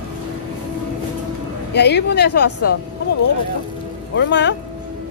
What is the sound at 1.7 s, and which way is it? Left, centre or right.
Speech, left.